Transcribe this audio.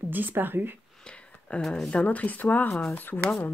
Disparu. Dans notre histoire, souvent on